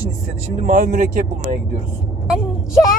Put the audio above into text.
İstedi. Şimdi mavi mürekkep bulmaya gidiyoruz. Önce.